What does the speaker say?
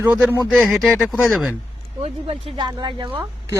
রোদের মধ্যে হেঁটে হেঁটে কোথায় যাবেন? ওই যে বলছে জাগলায় যাবো। কি?